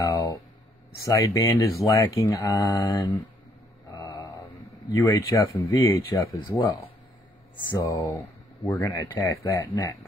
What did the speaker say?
Now, sideband is lacking on UHF and VHF as well. So we're going to attack that next.